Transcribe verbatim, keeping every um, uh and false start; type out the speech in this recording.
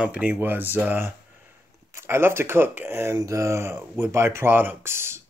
Company was uh, I love to cook and uh, would buy products.